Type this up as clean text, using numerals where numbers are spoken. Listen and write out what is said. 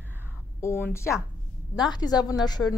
Und ja, nach dieser wunderschönen